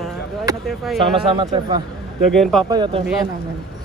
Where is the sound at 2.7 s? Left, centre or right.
Centre.